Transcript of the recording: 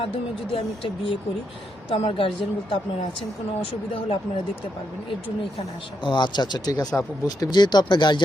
মাধ্যমে যদি আমি একটা বিয়ে করি তো আমার গার্জিয়ান বলতে আপনারা আছেন, কোনো অসুবিধা হলে আপনারা দেখতে পারবেন, এর জন্য এখানে আসা। ও আচ্ছা আচ্ছা, ঠিক আছে আপু, বুঝতে যেহেতু আপনার গার্জিয়ান।